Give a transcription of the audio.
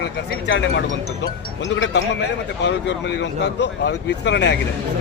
ಕರೆಸಿ ವಿಚಾರಣೆ ಮಾಡುವಂಥದ್ದು. ಒಂದು ಕಡೆ ತಮ್ಮ ಮೇಲೆ ಮತ್ತೆ ಪಾರ್ವತಿ ಅವರ ಮೇಲೆ ಇರುವಂತಹದ್ದು ಅದಕ್ಕೆ ವಿಸ್ತರಣೆ ಆಗಿದೆ.